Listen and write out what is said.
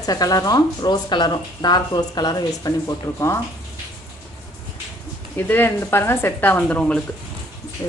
கலரும் ரோஸ் கலரும் dark rose கலரும் யூஸ் பண்ணி போட்டிருக்கோம். இதுவே இந்த பாருங்கள், செட்டாக வந்துடும் உங்களுக்கு.